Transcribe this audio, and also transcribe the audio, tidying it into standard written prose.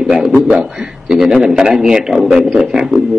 Vào bước vào thì người nói rằng ta đã nghe trọn vẹn cái thời pháp của ngươi.